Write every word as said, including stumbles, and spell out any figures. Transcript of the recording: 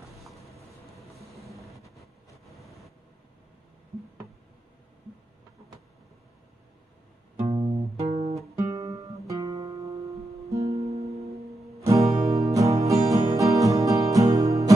(no speech)